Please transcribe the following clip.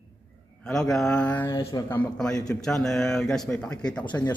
Hello guys! Welcome back to my YouTube channel. Guys, may pakikita ko sa inyo.